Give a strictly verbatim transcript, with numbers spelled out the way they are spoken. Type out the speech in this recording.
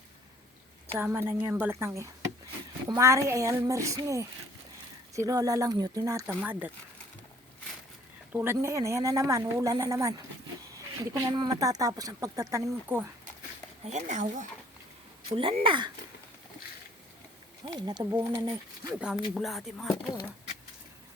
Sama na nyo yung balat ng eh. Kumari ay almers nyo eh. Si Lola lang nyo tinatamad. At tulad ngayon, ayan na naman, ulan na naman. Hindi ko na naman matatapos ang pagtatanim ko. Ayan na, oh. Ulan na. Ay, natabunan na eh. Ang daming bulati mga po. Oh.